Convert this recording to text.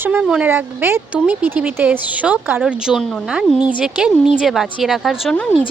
সময় মনে রাখবে, তুমি পৃথিবীতে এসছো কারোর জন্য না, নিজেকে নিজে বাঁচিয়ে রাখার জন্য, নিজে।